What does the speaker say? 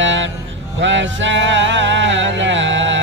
Wa sahlan.